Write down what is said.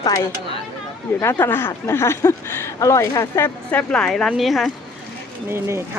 ไป อยู่หน้าตลาดนะคะ อร่อยค่ะแซ่บแซ่บหลายร้านนี้ค่ะ นี่นี่ค่ะ